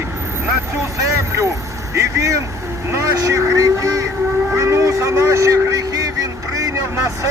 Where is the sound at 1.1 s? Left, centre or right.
Right.